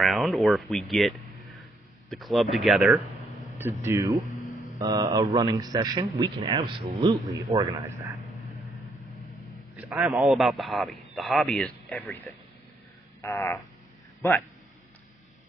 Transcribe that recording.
Around, or if we get the club together to do a running session, we can absolutely organize that. Because I am all about the hobby. The hobby is everything. But